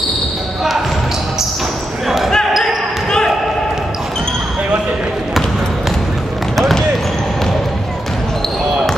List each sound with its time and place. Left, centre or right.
2.0 s basketball bounce: centre
2.6 s basketball bounce: centre
6.5 s basketball bounce: centre